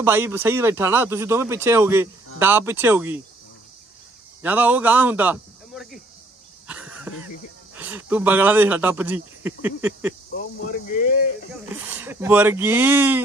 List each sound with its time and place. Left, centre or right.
0.0 s speech: centre
4.4 s speech: centre
6.7 s throat clearing: centre
7.7 s speech: centre
10.9 s a sound: left
11.7 s speech: centre